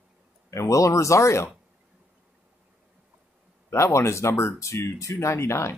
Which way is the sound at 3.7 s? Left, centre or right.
Left.